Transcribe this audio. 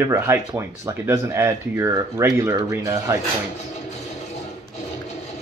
Different height points. Like it doesn't add to your regular arena height points.